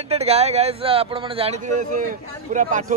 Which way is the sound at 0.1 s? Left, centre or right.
Right.